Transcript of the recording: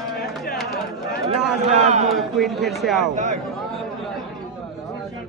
Last last queen फिर से आओ।